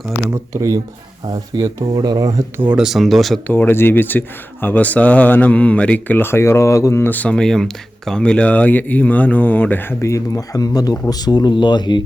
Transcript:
കാലമത്രയും ആഫിയത്തോടെ റാഹത്തോടെ സന്തോഷത്തോടെ ജീവിച്ച് അവസാനം മരിക്കൽ ഖൈറാകുന്ന സമയം കാമിലായ ഈമാനോടെ ഹബീബ് മുഹമ്മദുർ റസൂലുള്ളാഹി.